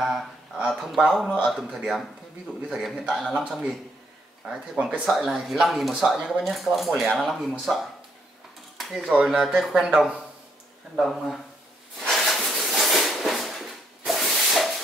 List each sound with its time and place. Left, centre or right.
0.0 s speech: centre
2.7 s speech: centre
4.7 s speech: centre
5.0 s speech: centre
9.0 s speech: centre
12.0 s a sound: centre